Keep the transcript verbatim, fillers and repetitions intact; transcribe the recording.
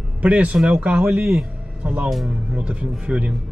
Preço, né? O carro ele... Olha lá um, um outro Fiorino.